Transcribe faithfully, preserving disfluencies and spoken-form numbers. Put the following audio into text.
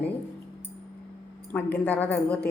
మగ్గిన తర్వాత అదిగో.